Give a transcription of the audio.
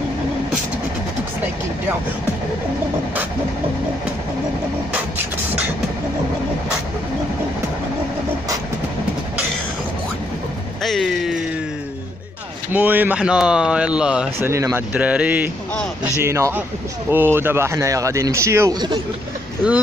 المهم إحنا يلا سالينا مع الدراري، جينا ودابا حنايا غادي نمشيو.